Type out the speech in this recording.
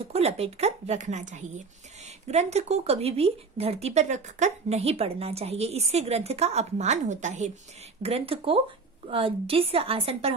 को लपेट कर रखना चाहिए। ग्रंथ को कभी भी धरती पर रखकर नहीं पढ़ना चाहिए, इससे ग्रंथ का अपमान होता है। ग्रंथ को जिस आसन पर